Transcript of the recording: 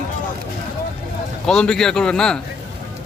কদম বিক্রি আর করবেন না?